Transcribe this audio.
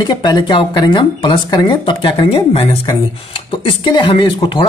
ठीक है, पहले क्या करेंगे हम प्लस करेंगे, तब क्या करेंगे माइनस करेंगे। तो इसके लिए हमें इसको थोड़ा